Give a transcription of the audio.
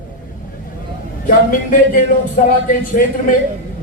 क्या मिंधे के लोकसभा के क्षेत्र में